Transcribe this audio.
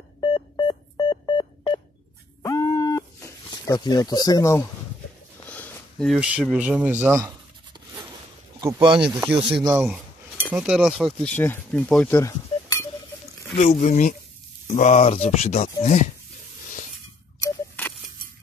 Taki oto sygnał. I już się bierzemy za kopanie takiego sygnału. No teraz faktycznie pinpointer byłby mi bardzo przydatny.